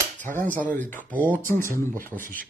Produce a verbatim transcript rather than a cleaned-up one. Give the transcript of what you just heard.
Цагаан сараар идэх бууз нь сонин болохоос биш.